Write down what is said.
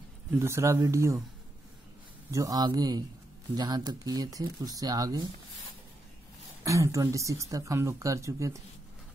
दूसरा वीडियो जो आगे जहाँ तक किए थे उससे आगे 26 तक हम लोग कर चुके थे।